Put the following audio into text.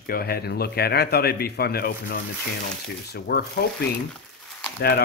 Go ahead and look at it. I thought it'd be fun to open on the channel too. So we're hoping that